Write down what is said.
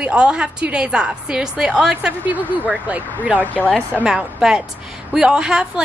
We all have 2 days off, seriously, all except for people who work like ridiculous amount, but we all have